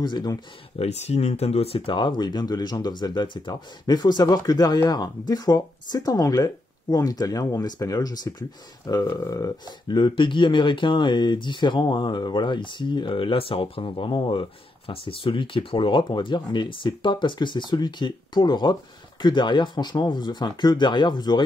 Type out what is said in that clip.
Et donc ici Nintendo, etc. Vous voyez bien The Legend of Zelda, etc. Mais il faut savoir que derrière, des fois, c'est en anglais, ou en italien, ou en espagnol, je sais plus. Le PEGI américain est différent, hein, voilà, ici, là, ça représente vraiment... Enfin, c'est celui qui est pour l'Europe, on va dire, mais c'est pas parce que c'est celui qui est pour l'Europe que derrière, franchement, vous aurez.